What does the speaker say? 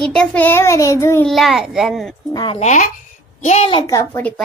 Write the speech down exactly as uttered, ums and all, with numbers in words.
கிட்ட ஃப்ளேவர் எதுவும் இல்லாததுனால ஏலக்காய் பொடி.